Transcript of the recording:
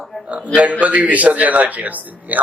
गणपती विसर्जनाची असते.